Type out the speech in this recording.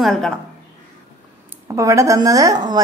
നൽകണം. അപ്പോൾ ഇവിടെ തന്നത്.